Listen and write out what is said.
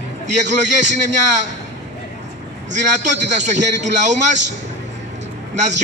Οι εκλογές είναι μια δυνατότητα στο χέρι του λαού μας να